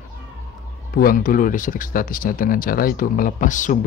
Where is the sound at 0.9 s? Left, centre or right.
Left.